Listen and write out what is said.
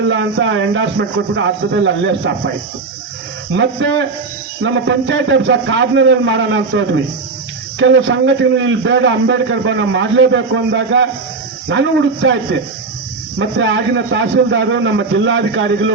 ಇಲ್ಲ ಅಂತ ಎಂಡಾರ್ಸ್ಮೆಂಟ್ ಕೊಟ್ಬಿಟ್ಟು ಅರ್ಧದಲ್ಲಿ ಅಲ್ಲೇ ಸ್ಟಾಪ್ ಆಯಿತು. ಮತ್ತೆ ನಮ್ಮ ಪಂಚಾಯತ್ ಆಫೀಸ ಕಾರ್ನರಲ್ಲಿ ಮಾಡೋಣ ಅಂತ ಹೋದ್ವಿ. ಕೆಲವು ಸಂಘಟನೆಗಳು ಇಲ್ಲಿ ಬೇಡ, ಅಂಬೇಡ್ಕರ್ ಭವನ ಮಾಡಲೇಬೇಕು ಅಂದಾಗ ನಾನು ಹುಡುಕ್ತಾ ಇದ್ದೆ. ಮತ್ತೆ ಆಗಿನ ತಹಸೀಲ್ದಾರರು, ನಮ್ಮ ಜಿಲ್ಲಾಧಿಕಾರಿಗಳು.